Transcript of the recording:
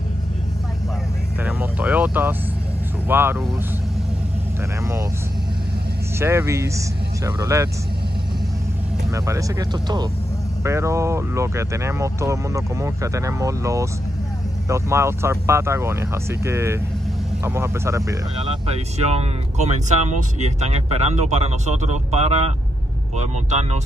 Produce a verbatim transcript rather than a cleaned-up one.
Tenemos Toyotas, Subarus, tenemos Chevys, Chevrolets. Me parece que esto es todo. Pero lo que tenemos todo el mundo en común es que tenemos los, los Milestar Patagonia. Así que vamos a empezar el video. Ya la expedición comenzamos y están esperando para nosotros para poder montarnos.